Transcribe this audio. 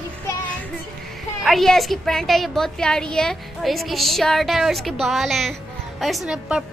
और ये इसकी पैंट है, ये बहुत प्यारी है। और इसकी शर्ट है और इसके बाल हैं और इसने।